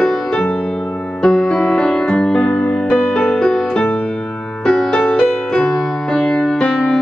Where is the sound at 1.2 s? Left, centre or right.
Centre.